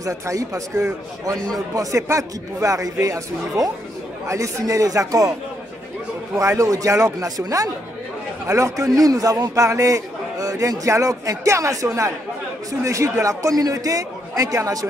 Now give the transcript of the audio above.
Nous a trahis parce qu'on ne pensait pas qu'il pouvait arriver à ce niveau, aller signer les accords pour aller au dialogue national, alors que nous, nous avons parlé d'un dialogue international sous l'égide de la communauté internationale.